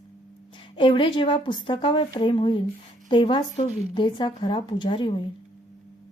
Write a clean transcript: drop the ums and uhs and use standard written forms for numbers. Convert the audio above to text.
एवढे जेव्हा पुस्तकावर प्रेम होईल, तेव्हाच तो विद्येचा खरा पुजारी होईल.